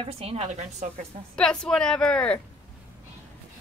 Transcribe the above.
Ever seen How the Grinch Stole Christmas? Best one ever!